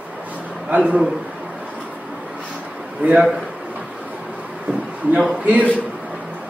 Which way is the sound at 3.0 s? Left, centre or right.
Right.